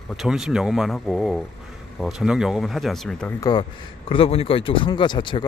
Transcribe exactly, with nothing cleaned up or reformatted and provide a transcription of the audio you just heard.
어, 점심 영업만 하고 어, 저녁 영업은 하지 않습니다. 그러니까 그러다 보니까 이쪽 상가 자체가.